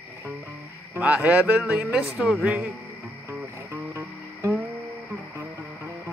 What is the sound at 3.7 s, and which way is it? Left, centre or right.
Music, right.